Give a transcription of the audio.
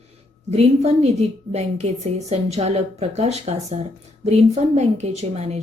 ग्रीनफर्न निधी बँकेचे संचालक प्रकाश कासार, ग्रीनफर्न बँकेचे मॅनेजर.